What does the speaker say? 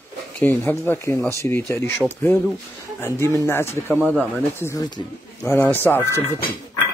كاين هكذا، كاين la série تاع les chopes هادو عندي من نعت لك مدام، أنا تلفت لي، أنا نستعرف تلفت لي.